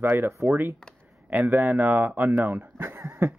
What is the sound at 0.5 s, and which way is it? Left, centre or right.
Speech, right.